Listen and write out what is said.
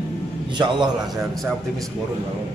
Insya Allah lah, saya optimis quorum kalau.